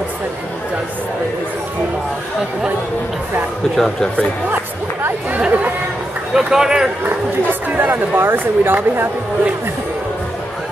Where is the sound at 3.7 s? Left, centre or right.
Centre.